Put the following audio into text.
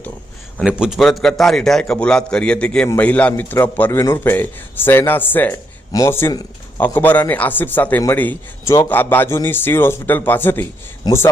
અને પૂછપરછ કરતા રીઢાએ કબૂલાત કરી હતી કે મહિલા મિત્ર પરવીન ઉર્ફે શહેનાઝ શેખ, મોહસિન અકબર અને આસિફ સાથે મળી ચોક આ બાજુની સિવિલ હોસ્પિટલ પાસેથી.